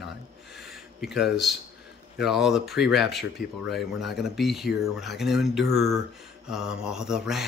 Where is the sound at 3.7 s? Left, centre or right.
Centre.